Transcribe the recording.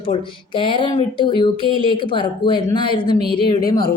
കേരളം വിട്ട് യുകെയിലേക്ക് പറക്കൂ എന്നായിരുന്നു മീരയുടെ മറുപടി.